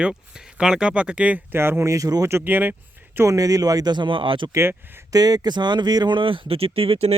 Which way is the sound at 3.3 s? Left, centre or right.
Right.